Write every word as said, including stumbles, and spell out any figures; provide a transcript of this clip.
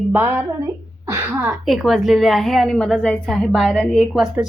बारा नाही, हां, एक वाजलेले आहे आणि मला जायचं आहे बाहेर आणि एक वाजता.